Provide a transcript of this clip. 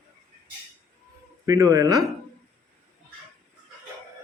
పిండి పోయాలనా?